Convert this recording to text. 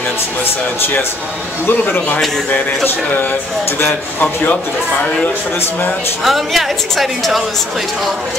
Against Alyssa, and she has a little bit of a height advantage. Did that pump you up? Did it fire you up for this match? Yeah, it's exciting to always play tall.